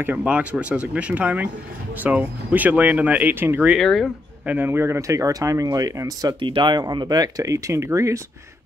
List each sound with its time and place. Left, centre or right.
0.0 s speech: right
3.7 s speech: centre
4.5 s speech: right